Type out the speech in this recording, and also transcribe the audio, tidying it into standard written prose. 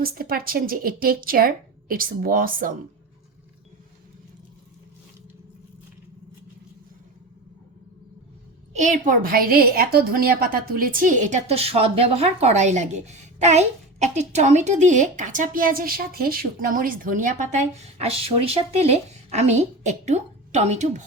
বুঝতে পারছেন যে এই টেক্সচার it's অসম। এরপর ভাইরে এত ধনিয়া পাতা তুলেছি, এটা তো সদ্ব্যবহার করাই লাগে। তাই একটি টমেটো দিয়ে কাঁচা পেঁয়াজের সাথে শুকনো মরিচ, ধনিয়া পাতায় আর সরিষার তেলে আমি একটু টমেটো।